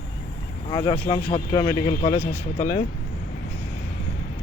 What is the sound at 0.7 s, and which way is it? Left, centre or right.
Speech, left.